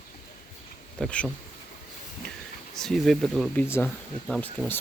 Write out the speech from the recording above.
Так що свій вибір робіть за в'єтнамськими.